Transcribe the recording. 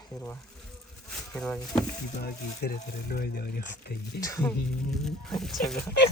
हिरवा हिरवा घे. बाकी खरं खरं लोळ.